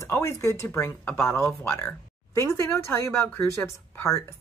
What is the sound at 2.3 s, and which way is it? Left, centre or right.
Speech, left.